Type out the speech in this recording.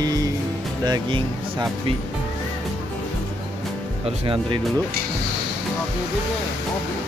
Daging sapi harus ngantri dulu.